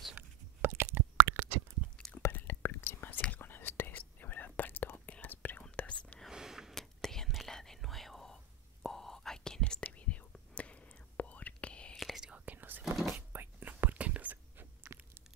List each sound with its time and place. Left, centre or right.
0.1 s a sound: right
2.0 s whispering: centre
2.3 s whispering: left
6.3 s a sound: centre
6.8 s whispering: centre
12.2 s whispering: centre